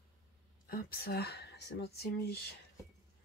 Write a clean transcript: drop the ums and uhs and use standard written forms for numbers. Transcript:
Ups, ist immer ziemlich.